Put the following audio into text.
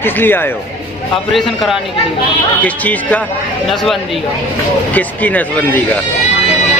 किस लिए आए हो? ऑपरेशन कराने के लिए। किस चीज़ का? नसबंदी का। किसकी नसबंदी का?